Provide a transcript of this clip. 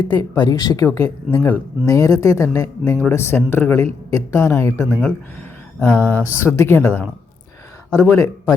പരീക്ഷയ്ക്കൊക്കെ നിങ്ങൾ നേരത്തെ തന്നെ നിങ്ങളുടെ സെൻറ്ററുകളിൽ എത്താനായിട്ട് നിങ്ങൾ ശ്രദ്ധിക്കേണ്ടതാണ്. അതുപോലെ.